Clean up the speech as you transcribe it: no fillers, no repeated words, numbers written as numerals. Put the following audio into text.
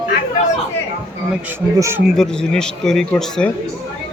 অনেক সুন্দর সুন্দর জিনিস তৈরি করছে।